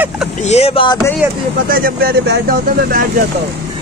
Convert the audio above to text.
ये बात नहीं है, तुझे पता है जब मैंने बैठना होता है मैं बैठ जाता हूँ।